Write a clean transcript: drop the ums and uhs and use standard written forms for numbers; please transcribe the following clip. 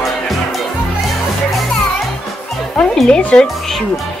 On lizard shoot.